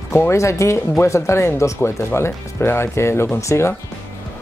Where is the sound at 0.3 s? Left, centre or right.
Left.